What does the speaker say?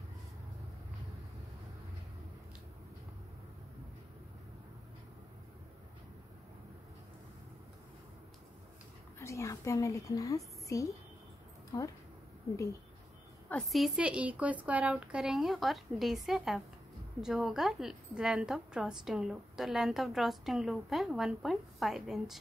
और यहाँ पे हमें लिखना है सी और डी, और सी से ई को स्क्वायर आउट करेंगे और डी से एफ, जो होगा length of drawstring loop. तो length of drawstring loop है 1.5 इंच।